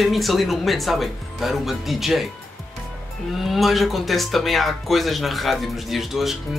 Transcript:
Mix ali no momento, sabem? Dar uma DJ. Mas acontece também, há coisas na rádio nos dias de hoje que